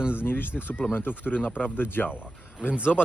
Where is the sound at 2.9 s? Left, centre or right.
Left.